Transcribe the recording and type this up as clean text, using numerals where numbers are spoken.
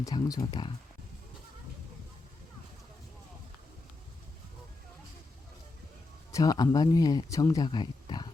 장소다. 저 암반 위에 정자가 있다.